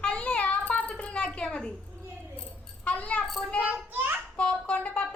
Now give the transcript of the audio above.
അല്ലേ, ആ പാത്രത്തിൽ ആക്കിയാ മതി. അല്ല, അപ്പൂന്റെ പോപ്കോണിന്റെ പാത്രം.